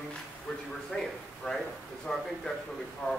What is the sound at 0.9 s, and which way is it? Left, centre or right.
Speech, centre.